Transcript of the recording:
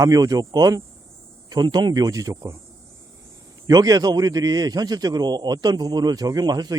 가묘 조건, 전통 묘지 조건. 여기에서 우리들이 현실적으로 어떤 부분을 적용할 수